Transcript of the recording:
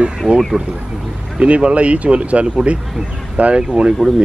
ഓവിട്ട് കൊടുത്തത്. പിന്നെ ഈ വെള്ളം ഈ ചാലിക്കൂടി താഴേക്ക് പോണി കൂടി.